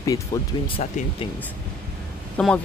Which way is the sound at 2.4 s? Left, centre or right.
Centre.